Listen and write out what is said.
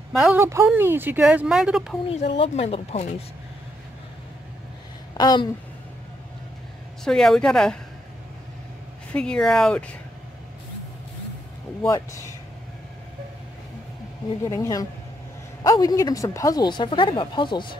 My Little Ponies, you guys. My Little Ponies. I love My Little Ponies. So yeah, we gotta figure out what you're getting him. Oh, we can get him some puzzles. I forgot about puzzles.